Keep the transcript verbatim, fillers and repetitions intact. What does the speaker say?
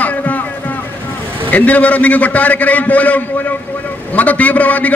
എന്തിനു വെറും നിങ്ങൾ കൊട്ടാരക്കരയിൽ പോലും മത തീവ്രവാദികൾ.